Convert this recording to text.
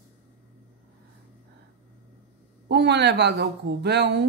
1 elevado ao cubo é 1,